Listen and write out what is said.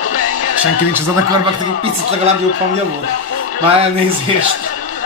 Senki nincs a zenekarban, akinek egy picit legalább jobb hangja volt? Már elnézést!